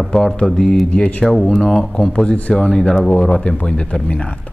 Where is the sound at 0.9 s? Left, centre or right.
Centre.